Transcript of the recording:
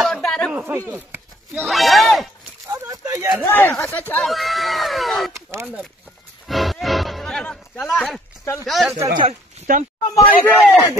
अरे तो ये चल अंदर चला चल चल चल चल चल।